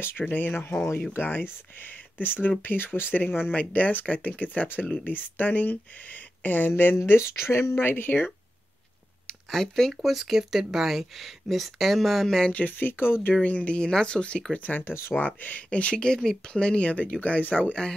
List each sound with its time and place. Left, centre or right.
0.2 s speech: left
3.5 s speech: left
7.2 s speech: left
9.3 s speech: centre
12.5 s speech: left
13.3 s speech: left
13.7 s speech: centre
14.9 s speech: left
15.1 s speech: left